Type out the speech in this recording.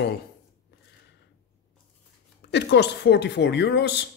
It cost 44 euros.